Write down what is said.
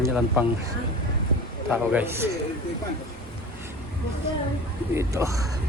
Ilan pang tao, guys. Dito.